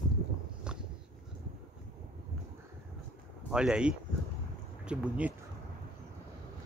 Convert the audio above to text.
Olha aí, que bonito.